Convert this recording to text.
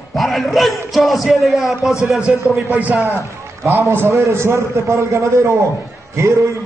Para el rancho La Ciénega, pásele al centro, mi paisa. Vamos a ver, suerte para el ganadero. Quiero.